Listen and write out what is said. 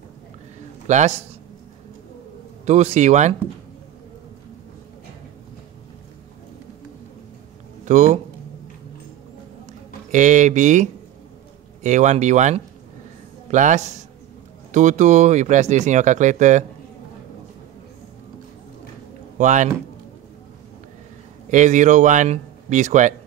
Plus 2C1 2 AB A1 B1 plus 2 2, you press this in your calculator, 1 A01 B squared.